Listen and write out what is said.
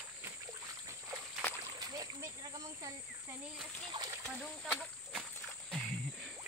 Bit bit ra kamong sanilas kit. Padung tabok.